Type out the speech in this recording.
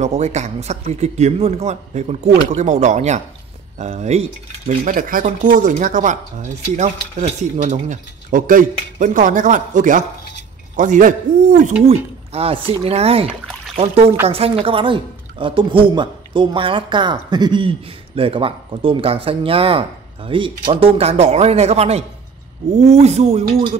Nó có cái càng sắc cái kiếm luôn các bạn. Đấy, con cua này có cái màu đỏ nhỉ. Đấy, mình bắt được hai con cua rồi nha các bạn. Đấy, xịn không? Rất là xịn luôn đúng không nhỉ? Ok, vẫn còn nha các bạn. Ok kìa. Con gì đây? Ui ui, à xịn đây này. Con tôm càng xanh này các bạn ơi. À, tôm hùm à, tôm Malaska. Đây các bạn, con tôm càng xanh nha. Đấy, con tôm càng đỏ đây này các bạn này. Ui rồi ui.